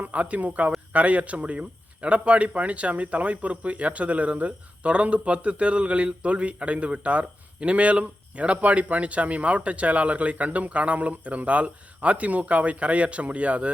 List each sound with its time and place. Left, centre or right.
0.0 s speech: right